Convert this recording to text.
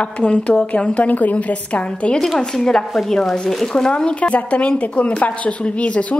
Appunto, che è un tonico rinfrescante. Io ti consiglio l'acqua di rose, economica, esattamente come faccio sul viso e sul